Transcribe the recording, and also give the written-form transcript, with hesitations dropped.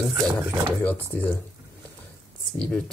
Sein, habe ich mal gehört, diese Zwiebel.